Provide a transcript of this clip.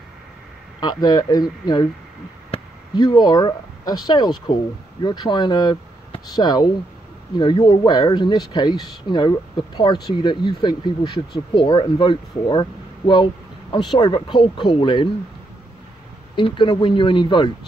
At the, you know, you are a sales call. You're trying to sell, you know, your wares, in this case, you know, the party that you think people should support and vote for. Well, I'm sorry, but cold calling ain't going to win you any votes.